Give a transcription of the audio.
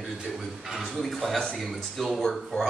That was really classy and would still work for